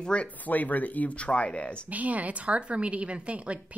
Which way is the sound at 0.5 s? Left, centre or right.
Left.